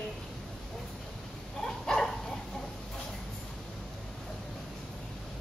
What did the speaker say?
(no speech)